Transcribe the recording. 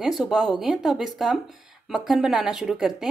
सुबह हो गए हैं, तो अब इसका हम मक्खन बनाना शुरू करते हैं।